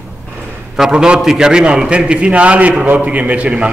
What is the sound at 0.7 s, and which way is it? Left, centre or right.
A man's voice, centre.